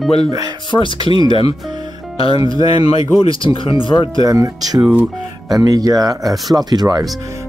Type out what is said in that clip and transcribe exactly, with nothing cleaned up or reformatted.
Well, first clean them, and then my goal is to convert them to Amiga uh, floppy drives.